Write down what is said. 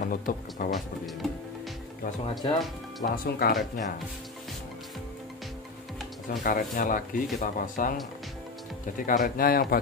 Menutup ke bawah seperti ini. Langsung aja, langsung karetnya. Langsung karetnya lagi kita pasang. Jadi karetnya yang